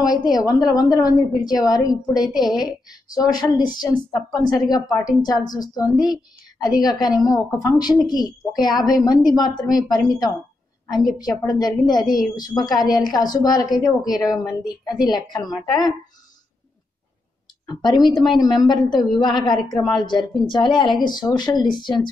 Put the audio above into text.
అయితే వందల వందల మందిని పిలిచేవారు. ఇప్పుడైతే సోషల్ డిస్టెన్స్ తప్పనిసరిగా పాటించాల్సి వస్తుంది. అదిగాకనేమో ఒక ఫంక్షన్కి ఒక 50 మంది మాత్రమే పరిమితం అని చెప్పి చెప్పడం జరిగింది. అది శుభకార్యాలకి, అశుభాలకైతే ఒక 20 మంది, అది లెక్క అనమాట. పరిమితమైన మెంబర్లతో వివాహ కార్యక్రమాలు జరిపించాలి. అలాగే సోషల్ డిస్టెన్స్.